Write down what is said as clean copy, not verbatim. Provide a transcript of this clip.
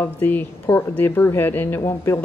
the brewhead, and it won't build